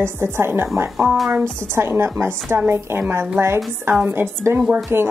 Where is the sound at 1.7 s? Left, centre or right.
Right.